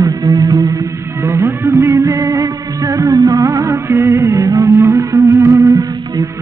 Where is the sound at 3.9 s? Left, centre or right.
Right.